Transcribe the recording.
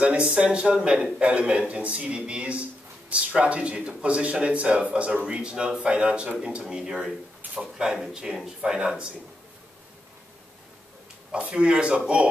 An essential element in CDB's strategy to position itself as a regional financial intermediary for climate change financing. A few years ago,